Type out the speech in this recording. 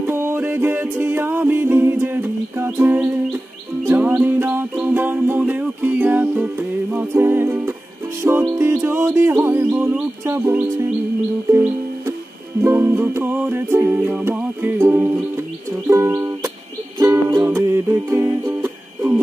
পড়ে গেছি আমি নিজেরই কাছে, জানি না তোমার মনেও কি এত প্রেম আছে। সত্যি যদি হয় বলুক যা বলছে নিন্দুকে, বন্ধ করেছে আমাকে ওই দুটি চোখে। নামে ডেকে।